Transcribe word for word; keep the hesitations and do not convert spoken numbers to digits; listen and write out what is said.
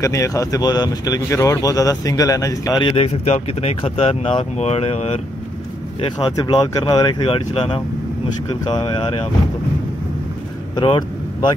करनी एक हाथ से बहुत ज़्यादा मुश्किल है, क्योंकि रोड बहुत ज़्यादा सिंगल है ना जिसकी। यार ये देख सकते हो आप कितने ही खतरनाक मोड़ है, और एक हाथ से ब्लॉक करना और एक से गाड़ी चलाना मुश्किल काम है यार यहाँ पर तो। रोड बाकी।